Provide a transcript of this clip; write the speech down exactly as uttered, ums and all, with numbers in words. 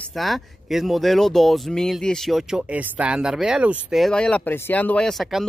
Está, que es modelo dos mil dieciocho estándar. Véalo usted, váyala apreciando, vaya sacando.